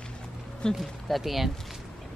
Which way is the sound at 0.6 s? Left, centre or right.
Left.